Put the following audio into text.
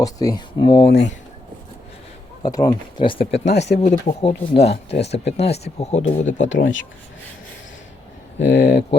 Умовний. Патрон 315 буде по ходу. Да, 315 по ходу буде патрончик.